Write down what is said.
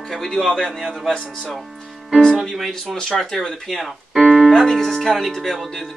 Okay, we do all that in the other lessons, so some of you may just want to start there with the piano. But I think it's just kind of neat to be able to do the